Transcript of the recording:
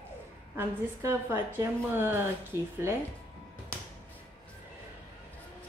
Am zis că facem chifle.